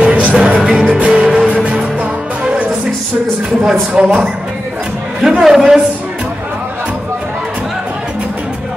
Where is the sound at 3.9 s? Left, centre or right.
Right.